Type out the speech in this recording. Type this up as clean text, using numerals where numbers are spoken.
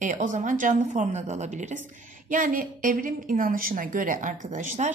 O zaman canlı formuna da alabiliriz. Yani evrim inanışına göre arkadaşlar.